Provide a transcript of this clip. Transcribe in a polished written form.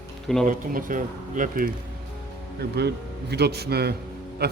Tu nawet Tu macie lepiej jakby widoczny.